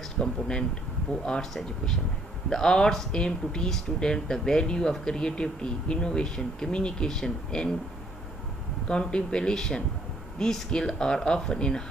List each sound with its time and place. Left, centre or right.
0.2 s speech: centre
1.4 s speech: centre
8.8 s speech: centre